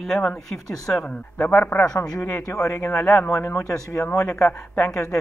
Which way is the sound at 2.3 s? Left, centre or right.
Left.